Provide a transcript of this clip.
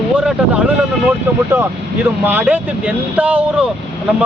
ಹೋರಾಟದ ಅಳುಲನ್ನು ನೋಡ್ಕೊಂಬಿಟ್ಟು ಇದು ಮಾಡೇ ತಿರ್ದು ಎಂಥ ಅವರು ನಮ್ಮ.